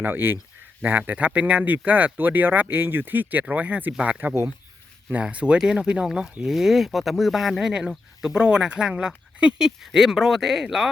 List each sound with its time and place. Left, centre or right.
0.0 s speech: right
5.2 s speech: centre